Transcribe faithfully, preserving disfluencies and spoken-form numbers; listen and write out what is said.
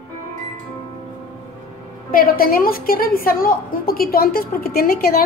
Pero tenemos que revisarlo un poquito antes porque tiene que dar.